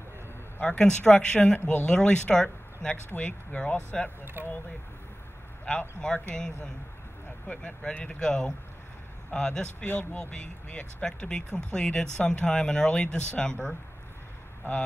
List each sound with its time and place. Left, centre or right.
0.6 s speech: centre
1.6 s speech: left
1.9 s speech: centre
4.2 s speech: right
5.7 s speech: centre
9.8 s speech: left
10.3 s speech: centre